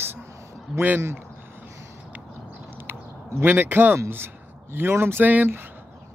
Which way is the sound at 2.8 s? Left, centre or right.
Right.